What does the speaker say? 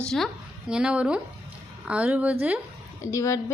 என்ன வரும்? 60 divide by.